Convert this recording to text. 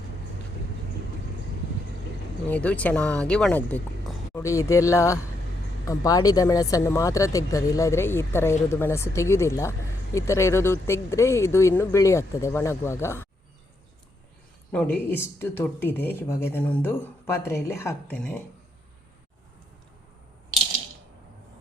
ಇದು ಚೆನ್ನಾಗಿ ಒಣಗಬೇಕು. ನೋಡಿ, ಇದೆಲ್ಲ ಬಾಡಿದ ಮೆಣಸನ್ನು ಮಾತ್ರ ತೆಗ್ದದ್ದು, ಇಲ್ಲದ್ರೆ ಈ ಥರ ಇರೋದು ಮೆಣಸು ತೆಗೆಯುವುದಿಲ್ಲ. ಈ ಥರ ಇರೋದು ತೆಗೆದ್ರೆ ಇದು ಇನ್ನು ಬಿಳಿ ಆಗ್ತದೆ ಒಣಗುವಾಗ. ನೋಡಿ, ಇಷ್ಟು ತೊಟ್ಟಿದೆ. ಇವಾಗ ಇದನ್ನೊಂದು ಪಾತ್ರೆಯಲ್ಲಿ ಹಾಕ್ತೇನೆ.